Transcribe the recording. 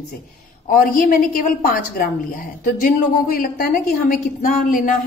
से। और ये मैंने केवल 5 ग्राम लिया है। तो जिन लोगों को ये लगता है ना कि हमें कितना लेना है।